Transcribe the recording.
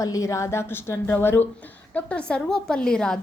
ರಾಧಾಕೃಷ್ಣನ್ರವರು. Doctor Sarvepalli.